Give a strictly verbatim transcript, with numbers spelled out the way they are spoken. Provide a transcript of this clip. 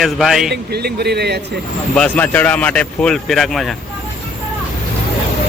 ભાઈ fielding fielding ભરી રહ્યા છે. બસમાં ચડવા માટે ફૂલ ફિરાકમાં છે.